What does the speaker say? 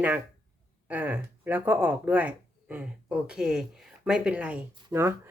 หนัก แล้วก็ออกด้วยโอเค ไม่เป็นไรเนาะ